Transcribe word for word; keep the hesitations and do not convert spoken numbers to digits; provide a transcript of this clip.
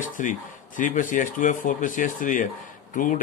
Three, three पे C H two है, four पे C H three है, टू।